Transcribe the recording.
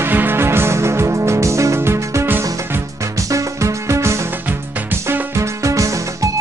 (no speech)